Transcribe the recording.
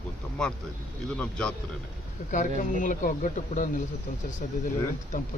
ಅಂತ ಮಾಡ್ತಾ ಇದ್ದೀವಿ. ಇದು ನಮ್ಮ ಜಾತ್ರೆನೇ. ಕಾರ್ಯಕ್ರಮದ ಮೂಲಕ ಒಗ್ಗಟ್ಟು ಕೂಡ ನಿಲ್ಲಿಸುತ್ತೆ ಸರ್ ಸದ್ಯದಲ್ಲಿ ತಮ್ಮ.